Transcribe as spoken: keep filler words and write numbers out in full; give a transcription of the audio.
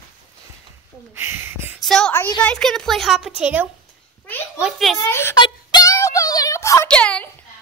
So, are you guys gonna play hot potato? With this adorable little pumpkin?